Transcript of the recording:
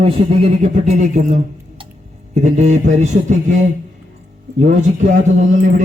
വിശദീകരിക്കപ്പെട്ടിരിക്കുന്നു. ഇതിന്റെ പരിശുദ്ധിക്ക് യോജിക്കാത്തതൊന്നും ഇവിടെ.